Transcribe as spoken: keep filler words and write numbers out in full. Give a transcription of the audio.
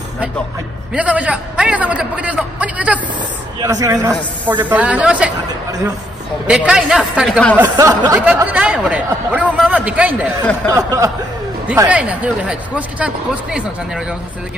なんと、はい、皆さんこんにちは。はい、皆さんこんにちは。ポケテニスの鬼お願いします。よろしくお願いします。ポケットはじめまして。でかいな、二人とも。でかくない？俺。俺もまあまあでかいんだよ。でかいな。というわけで、はい、公式チャン、公式テニスのチャンネルを上させていただき